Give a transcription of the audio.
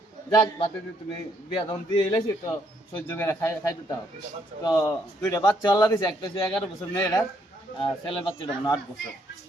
যাক বাতে তুমি বিয়া তখন দিয়ে এলেছি তো সহ্য করে খাইতে হবে। তো দুইটা বাচ্চা আল্লাহ দিছে, একটা হচ্ছে 11 বছর মেয়েরা, আর ছেলের বাচ্চাটা মানে 8 বছর।